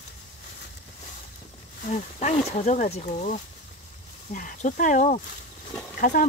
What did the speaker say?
땅이 젖어가지고. 야, 좋다요. 가서.